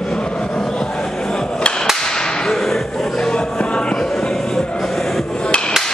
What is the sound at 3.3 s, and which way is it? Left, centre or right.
Music, left.